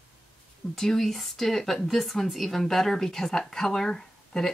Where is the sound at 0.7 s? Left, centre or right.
Centre.